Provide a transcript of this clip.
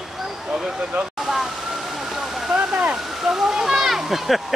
Oh, there's another. Bubba, go over.